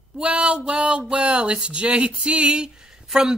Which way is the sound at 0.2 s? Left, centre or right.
Right.